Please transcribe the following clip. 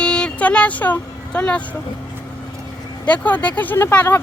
চলে আসো, চলে আসো। দেখো, দেখে শুনে পার হবে।